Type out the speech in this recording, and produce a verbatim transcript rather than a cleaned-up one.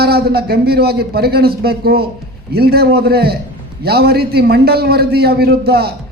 ಅದನ್ನು ಗಂಭೀರವಾಗಿ ಪರಿಗಣಿಸಬೇಕು. ಇಲ್ಲದೆ ಹೋದರೆ ಯಾವ ರೀತಿ ಮಂಡಲ್ ವರದಿಯ ವಿರುದ್ಧ.